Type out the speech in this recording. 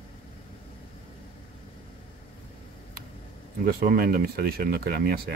In questo momento mi sta dicendo che la mia si è